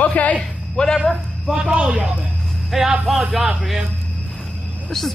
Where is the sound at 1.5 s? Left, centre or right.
Right.